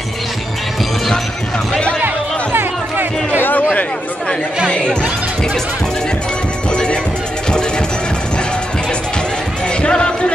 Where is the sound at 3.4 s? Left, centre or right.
Left.